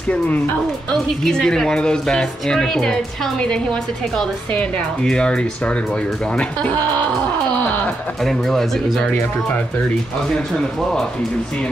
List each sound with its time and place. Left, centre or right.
1.2 s speech: centre
8.2 s speech: centre
9.1 s speech: centre